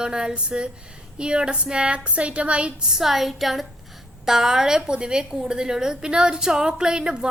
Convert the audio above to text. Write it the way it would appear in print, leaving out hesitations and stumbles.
McDonald's, ഈ ഇവിടെ snacks item ആയിട്ടാണ് താഴെ പൊതുവെ കൂടുതലുള്ളത്. പിന്നെ ഒരു ചോക്ലേറ്റിന്റെ.